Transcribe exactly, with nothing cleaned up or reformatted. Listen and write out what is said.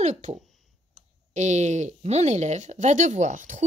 Le pot. Et mon élève va devoir trouver.